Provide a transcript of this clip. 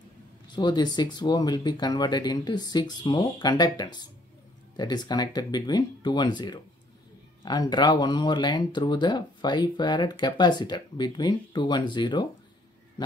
So this 6 ohm will be converted into 6 mho conductance that is connected between 2 and 0. And draw one more line through the 5 farad capacitor between 2 and 0.